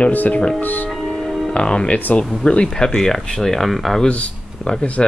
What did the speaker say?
Notice the difference. It's a really peppy, actually. I was, like I said,